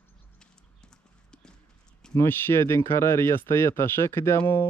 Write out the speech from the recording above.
Nu și din cărare este tăiat așa, că de-am.